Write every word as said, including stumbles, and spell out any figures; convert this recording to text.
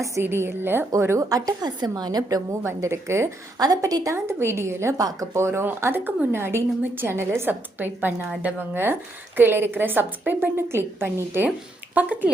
சீரியலில் ஒரு அட்டகாசமான ப்ரொமோ வந்திருக்கு. அதை பற்றி தான் இந்த வீடியோவில் பார்க்க போகிறோம். அதுக்கு முன்னாடி நம்ம சேனலை சப்ஸ்கிரைப் பண்ணாதவங்க கீழே இருக்கிற சப்ஸ்கிரைப் பண்ண கிளிக் பண்ணிவிட்டு பக்கத்தில்.